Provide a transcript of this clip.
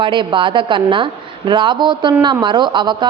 పడే బాధ కన్నా రాబోతున్న మరో అవకాశం.